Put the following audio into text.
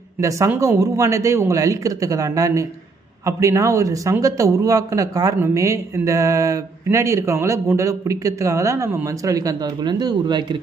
இந்த சங்கம் உருவானதே உங்களை அழிக்கிறதுக்கு தாண்டான்னு. அப்படின்னா ஒரு சங்கத்தை உருவாக்கின காரணமே இந்த பின்னாடி இருக்கிறவங்கள கூண்டலை பிடிக்கிறதுக்காக தான் நம்ம மன்சூர் அலிகான் அவர்கள் வந்து உருவாக்கியிருக்காங்க.